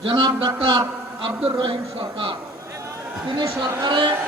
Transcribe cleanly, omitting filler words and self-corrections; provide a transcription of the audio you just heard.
জনাব ডাক্তার আব্দুর রহিম সরকার, তিনি সরকারে।